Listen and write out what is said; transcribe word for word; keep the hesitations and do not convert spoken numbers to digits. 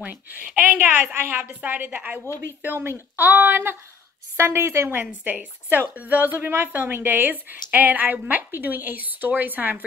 And guys, I have decided that I will be filming on Sundays and Wednesdays. So those will be my filming days, and I might be doing a story time for